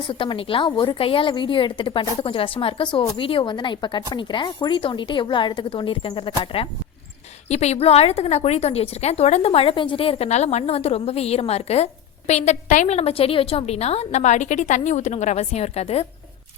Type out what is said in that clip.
சுத்தம் பண்ணிக்கலாம். ஒரு கையால் வீடியோ எடுத்துகிட்டு பண்ணுறது கொஞ்சம் கஷ்டமாக இருக்குது. ஸோ வீடியோ வந்து நான் இப்போ கட் பண்ணிக்கிறேன். குழி தோண்டிட்டு எவ்வளோ ஆழத்துக்கு தோண்டியிருக்கேங்கிறத காட்டுறேன். இப்போ இவ்வளோ ஆழத்துக்கு நான் குழி தோண்டி வச்சிருக்கேன். தொடர்ந்து மழை பெஞ்சிட்டே இருக்கிறனால மண் வந்து ரொம்பவே ஈரமாக இருக்குது. இப்போ இந்த டைமில் நம்ம செடி வச்சோம் அப்படின்னா நம்ம அடிக்கடி தண்ணி ஊற்றணுங்கிற அவசியம் இருக்காது.